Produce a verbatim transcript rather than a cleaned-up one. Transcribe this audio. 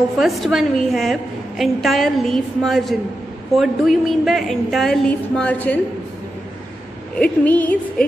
First one we have entire leaf margin. What do you mean by entire leaf margin? It means it.